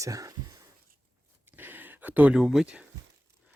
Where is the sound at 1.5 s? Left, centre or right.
Right.